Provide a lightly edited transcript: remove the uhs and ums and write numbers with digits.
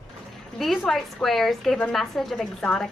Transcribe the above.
These white squares gave a message of exotic